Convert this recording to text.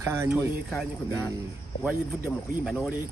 Toleekaanye, walivudde mu kuyimba.